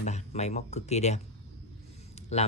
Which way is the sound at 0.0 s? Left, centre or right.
Centre.